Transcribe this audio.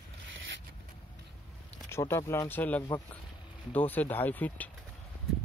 छोटा प्लांट्स है, लगभग 2 से 2.5 फीट।